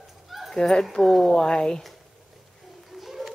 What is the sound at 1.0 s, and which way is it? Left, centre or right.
Speech, centre.